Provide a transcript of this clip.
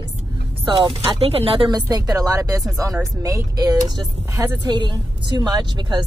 So I think another mistake that a lot of business owners make is just hesitating too much because